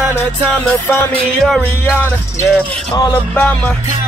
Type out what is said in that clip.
Time to find me a Rihanna, yeah. All about my.